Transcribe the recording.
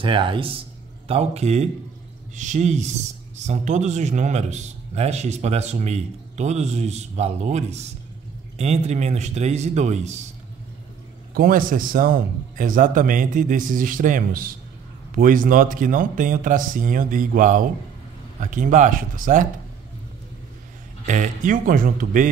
Reais, tal que x são todos os números, né? X pode assumir todos os valores entre menos 3 e 2, com exceção exatamente desses extremos, pois note que não tem o tracinho de igual aqui embaixo, tá certo? E o conjunto B